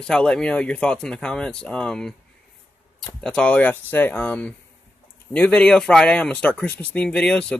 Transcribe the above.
Out. Let me know your thoughts in the comments. That's all I have to say. New video Friday. I'm gonna start Christmas themed videos, so.